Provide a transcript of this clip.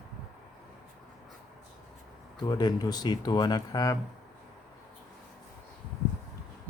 ตัวเด่นอยู่ 4 ตัวนะครับ